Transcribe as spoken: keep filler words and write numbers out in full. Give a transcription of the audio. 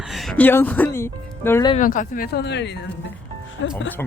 영훈이 놀래면 가슴에 손 올리는데. 엄청.